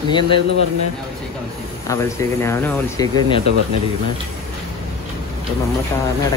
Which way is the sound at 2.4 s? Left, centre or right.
Centre.